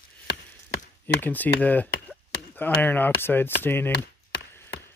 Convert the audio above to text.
You can see the iron oxide staining.